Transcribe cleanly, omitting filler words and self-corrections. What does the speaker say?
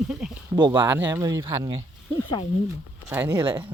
บวบหวานใช่ไหมไม่มีพันธุ์ไง ใส่นี่บ่ ใส่นี่แหละ